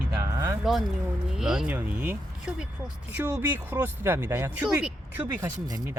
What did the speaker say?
런요니. 런요니. 큐빅 프로스티. 큐빅 프로스티랍니다. 그냥 큐빅. 큐빅 하시면 됩니다.